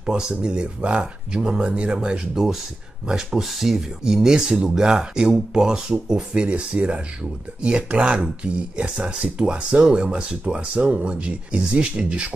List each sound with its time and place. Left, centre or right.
0.0 s speech: right
3.1 s speech: centre
3.7 s speech: centre